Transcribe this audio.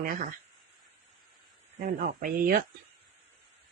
เนี่ยค่ะ ให้มันออกไปเยอะๆ